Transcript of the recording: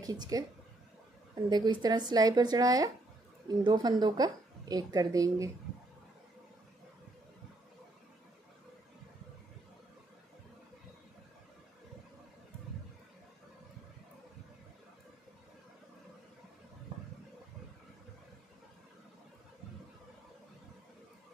खींच के फंदे को इस तरह सिलाई पर चढ़ाया, इन दो फंदों का एक कर देंगे।